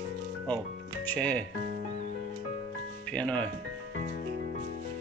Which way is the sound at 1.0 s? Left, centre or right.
Centre.